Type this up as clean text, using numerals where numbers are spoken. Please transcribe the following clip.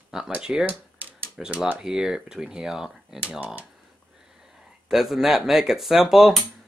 Not much here. There's a lot here between here and here. Doesn't that make it simple?